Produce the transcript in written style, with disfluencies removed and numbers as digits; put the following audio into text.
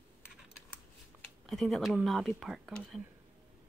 I think that little knobby part goes in.